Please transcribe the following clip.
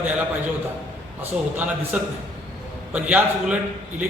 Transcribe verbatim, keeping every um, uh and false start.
द्यायला पाहिजे होता, असं होताना दिसत नाही. पण याच उलट इलेक्शन.